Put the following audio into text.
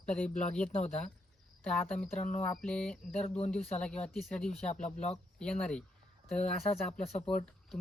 आपला काही ब्लॉग येत नव्हता. तर आता मित्रांनो, आपले दर 2 दिवसाला किंवा तिसऱ्या दिवशी आपला ब्लॉग येणार आहे. तर असाच आपला सपोर्ट.